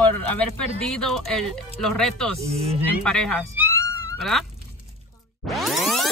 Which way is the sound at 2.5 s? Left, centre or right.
Centre.